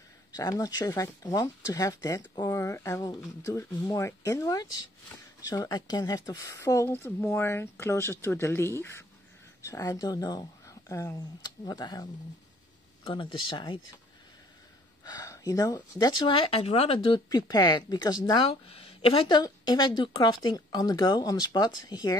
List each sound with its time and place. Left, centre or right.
0.3 s speech: centre
15.0 s speech: centre